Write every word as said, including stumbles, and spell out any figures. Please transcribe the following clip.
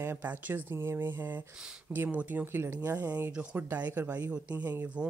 Patches दिए हुए हैं, ये मोतियों की लड़ियाँ हैं, ये जो खुद डाई करवाई होती हैं ये वो।